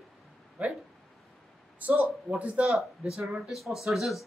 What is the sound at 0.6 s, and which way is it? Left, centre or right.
Speech, right.